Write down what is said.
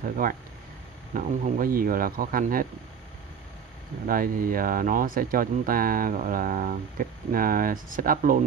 Thôi các bạn, nó cũng không có gì gọi là khó khăn hết. Ở đây thì nó sẽ cho chúng ta gọi là cái setup luôn.